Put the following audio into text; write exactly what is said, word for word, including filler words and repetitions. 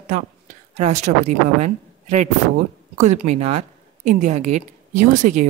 தான். Rashtrapati Bhavan, Red Fort, Qutub Minar, India Gate யோசிக்க.